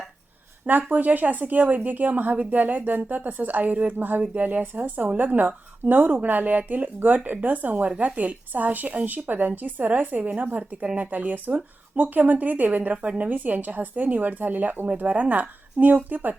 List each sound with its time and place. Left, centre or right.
0.7 s speech: right